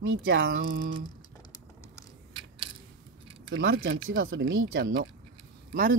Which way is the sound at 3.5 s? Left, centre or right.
Right.